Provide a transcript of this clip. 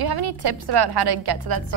Do you have any tips about how to get to that sort